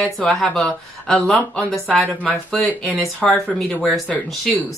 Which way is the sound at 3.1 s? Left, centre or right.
Centre.